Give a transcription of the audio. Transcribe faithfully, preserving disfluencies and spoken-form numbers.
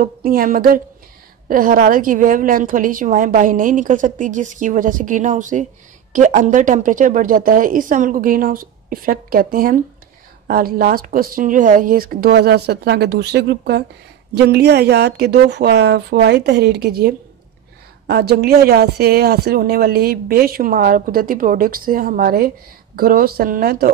रोकती हैं, मगर हरारत की वेवलेंथ वाली शुआएँ बाहर नहीं निकल सकती, जिसकी वजह से ग्रीन हाउस के अंदर टेम्परेचर बढ़ जाता है। इस अमल को green house effect कहते हैं। लास्ट क्वेश्चन जो है ये दो हज़ार सत्रह के दूसरे ग्रुप का, जंगली हयात के दो फ़वाइद तहरीर कीजिए। जंगली हयात से हासिल होने वाली बेशुमार कुदरती प्रोडक्ट्स हमारे घरों, सनअत।